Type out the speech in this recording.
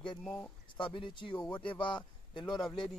Get more stability or whatever the Lord have laid in.